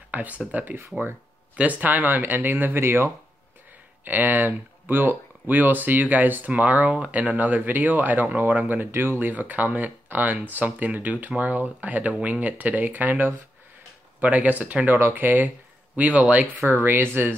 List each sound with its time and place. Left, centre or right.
0.1 s speech: right
16.5 s speech: right